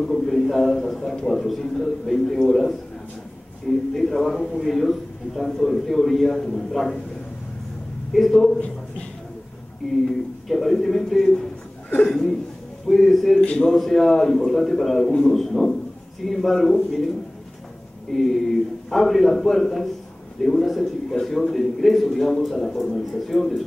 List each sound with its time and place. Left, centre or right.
0.0 s a sound: centre
1.1 s a man's voice: centre
3.9 s a man's voice: centre
8.1 s a man's voice: centre
8.5 s a man's voice: left
10.0 s a man's voice: centre
13.4 s a man's voice: left
13.7 s a man's voice: centre
18.1 s a man's voice: centre